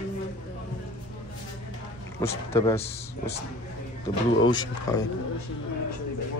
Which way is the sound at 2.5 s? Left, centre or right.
Centre.